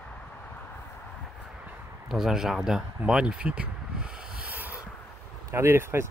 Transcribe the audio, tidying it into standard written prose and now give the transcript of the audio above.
Dans un jardin magnifique. Regardez les fraises.